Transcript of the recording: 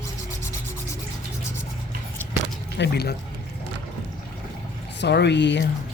Ay, bilat. Sorry.